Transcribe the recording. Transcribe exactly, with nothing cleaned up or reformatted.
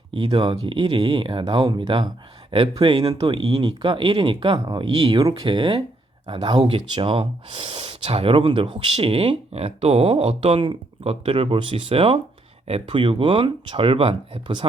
이 더하기 일이 나옵니다. 에프에이는 또 이니까 일이니까 이 이렇게 나오겠죠. 자, 여러분들 혹시 또 어떤 것들을 볼 수 있어요? 에프육은 절반, 에프삼.